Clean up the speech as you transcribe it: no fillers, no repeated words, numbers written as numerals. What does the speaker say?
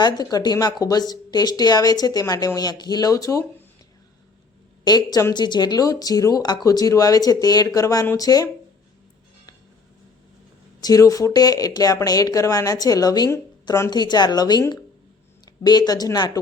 કઢીમાં ખૂબ જ ટેસ્ટી આવે છે, તે માટે હું અહીંયા ઘી લઉં છું. 1 ચમચી જેટલું જીરું, આખું જીરું આવે છે તે એડ કરવાનું છે. જીરું ફૂટે એટલે આપણે એડ કરવાના છે લવિંગ, 3થી 4 લવિંગ, 2 તજના.